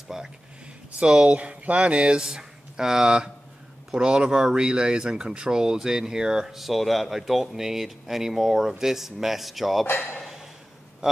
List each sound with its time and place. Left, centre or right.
0.1 s speech: centre